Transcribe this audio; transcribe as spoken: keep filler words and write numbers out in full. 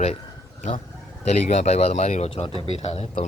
နော် Telegram Viber သမားတွေတော့ကျွန်တော်တင်ပေးထားတယ်။